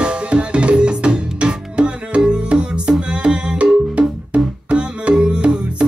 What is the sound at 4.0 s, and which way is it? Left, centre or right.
Music, right.